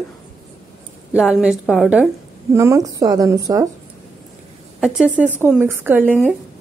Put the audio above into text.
लाल मिर्च पाउडर, नमक स्वाद अनुसार। अच्छे से इसको मिक्स कर लेंगे।